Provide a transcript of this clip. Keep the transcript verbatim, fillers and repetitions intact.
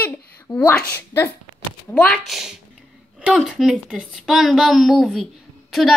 Watch the watch. Don't miss the SpongeBob movie. To the